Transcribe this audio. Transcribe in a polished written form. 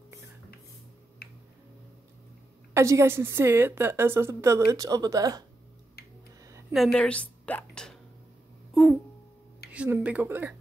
As you guys can see, there is a village over there. And then there's that. Ooh, he's something big over there.